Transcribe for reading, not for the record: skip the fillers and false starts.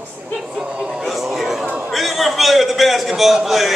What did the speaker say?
Maybe we're familiar with the basketball play.